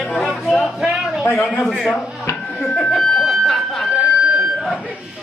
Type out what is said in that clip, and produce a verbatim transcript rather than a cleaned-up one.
Hang on, how's it start?